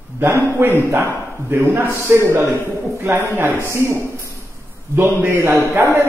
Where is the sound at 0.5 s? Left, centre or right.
Right.